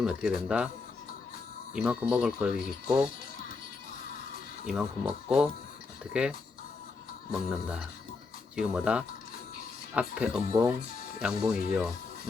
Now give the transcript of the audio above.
어떻게 된다? 이만큼 먹을 거 있고 이만큼 먹고 어떻게 먹는다. 지금 뭐다? 앞에 음봉, 양봉이죠.